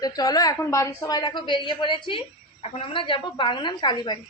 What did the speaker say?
তো চলো এখন বাড়ির সবাই দেখো বেরিয়ে পড়েছি, এখন আমরা যাব বাগনান কালীবাড়ি।